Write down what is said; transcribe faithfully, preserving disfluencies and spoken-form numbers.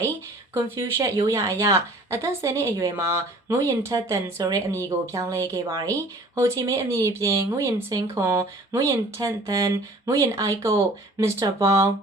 Confucius ရိုးရာအရအသက်ဆယ်နှစ်အရွယ်မှာငိုရင်ထက်တန်ဆိုတဲ့အမည်ကိုပြောင်းလဲခဲ့ပါတယ်။ဟိုချီမင်းအမည်အပြင်ငိုရင်စင်းခွန်၊ငိုရင်ထန်တန်၊ငိုရင်အိုက်ကို၊မစ္စတာဘောင်။